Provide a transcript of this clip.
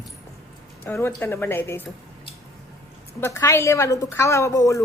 હવે રોજ તને બનાવી દઈશું. બસ ખાઈ લેવાનું, તું ખાવામાં બહુ ઓલું.